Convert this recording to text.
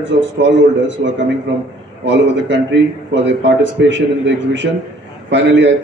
Of stallholders who are coming from all over the country for their participation in the exhibition. Finally, I